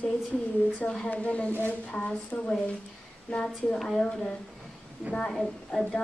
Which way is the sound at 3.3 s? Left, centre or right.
Left.